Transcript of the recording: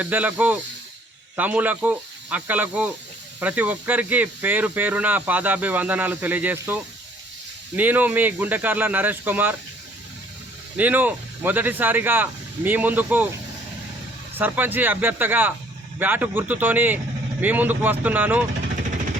పెద్దలకు, తమ్ములకు, అక్కలకు ప్రతి ఒక్కరికి పేరు పేరున పాదాభివందనాలు తెలియజేస్తూ, నేను మీ గుంటకర్ల నరేష్ కుమార్. నేను మొదటిసారిగా మీ ముందుకు సర్పంచి అభ్యర్థిగా బ్యాటు గుర్తుతోని మీ ముందుకు వస్తున్నాను.